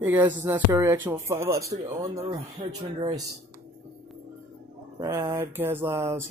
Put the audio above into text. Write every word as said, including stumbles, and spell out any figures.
Hey guys, it's NASCAR Reaction with five laps to go on the Richmond race. Brad Keselowski.